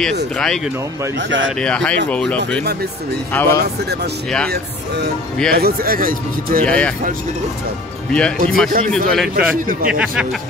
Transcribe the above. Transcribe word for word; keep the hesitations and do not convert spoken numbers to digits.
Jetzt drei genommen, weil ich ja Nein, nein, der High Roller bin. Ich Immer Mystery. Ich Aber überlasse der Maschine ja, jetzt, äh, wir, weil sonst ärgere ich mich hinterher, weil ja, ja. ich falsch gedrückt habe. Wir, die Maschine so soll entscheiden. Die Maschine war schuld.